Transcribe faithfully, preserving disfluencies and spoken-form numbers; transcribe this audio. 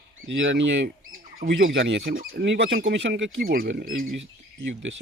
যেটা নিয়ে অভিযোগ জানিয়েছেন, নির্বাচন কমিশনকে কি বলবেন এই এই উদ্দেশ্যে?